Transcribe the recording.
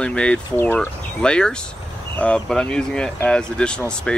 Made for layers, but I'm using it as additional space.